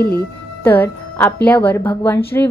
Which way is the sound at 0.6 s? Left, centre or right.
Centre.